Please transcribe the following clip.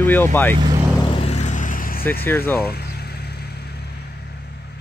Wheel bike, 6 years old.